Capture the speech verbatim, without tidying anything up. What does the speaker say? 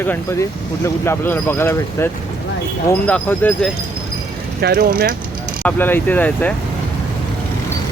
गणपती कुठले कुठले आपल्याला बघायला भेटत आहेत. ओम दाखवतेच आहे. काय रे ओम्या? आपल्याला इथे जायचं आहे.